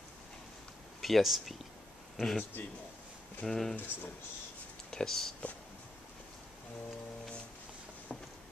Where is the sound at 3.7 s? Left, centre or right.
Left.